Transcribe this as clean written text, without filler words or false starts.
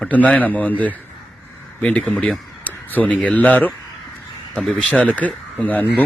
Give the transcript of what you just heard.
மட்டும்தானே நம்ம வந்து வேண்டிக்க முடியும். ஸோ நீங்கள் எல்லாரும் தம்பி விஷாலுக்கு உங்கள் அன்பும்.